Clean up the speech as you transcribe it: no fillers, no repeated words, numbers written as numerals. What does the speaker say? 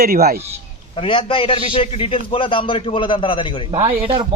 ভাই। রিয়াদ ভাই, এটার বিষয়ে একটু ডিটেইলস বলে দাম দর একটু বলে দেন তাড়াতাড়ি করে। ভাই, এটার।